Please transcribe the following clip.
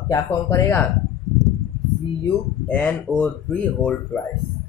क्या फॉर्म करेगा? CuNO3 whole twice.